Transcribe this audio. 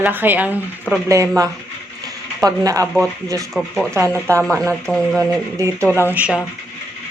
Malaki ang problema pag naabot. Diyos ko po, sana tama na tong ganit. Dito lang siya.